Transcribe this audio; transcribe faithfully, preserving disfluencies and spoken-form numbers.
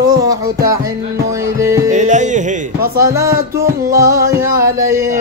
الروح تحن إليه إليه. فصلاة الله عليه.